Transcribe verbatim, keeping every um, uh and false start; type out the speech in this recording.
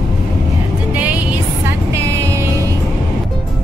Yeah, today is Sunday.